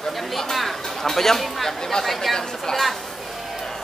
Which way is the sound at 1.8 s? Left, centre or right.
Centre.